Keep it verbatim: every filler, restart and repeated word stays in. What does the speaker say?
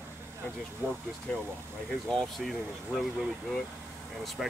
and just worked his tail off. Like, his off season was really, really good, and especially.